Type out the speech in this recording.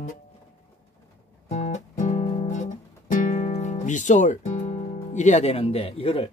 미솔 이래야 되는데 이거를.